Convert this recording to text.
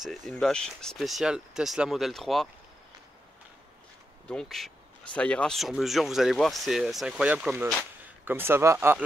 C'est une bâche spéciale Tesla Model 3. Donc ça ira sur mesure, vous allez voir, c'est incroyable comme ça va à